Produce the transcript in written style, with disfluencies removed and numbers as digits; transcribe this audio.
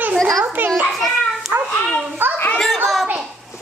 Open. Open. Open. Open.